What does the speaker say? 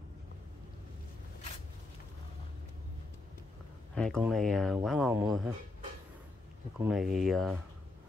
Hai con này quá ngon mọi người ha. Con này thì.